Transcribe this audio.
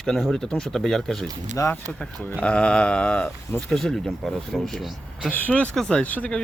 Не говорить о том, що у тебе ярка жизнь. Да, что такое? А, ну скажи людям пару слов, що. Та що сказати? Що таке?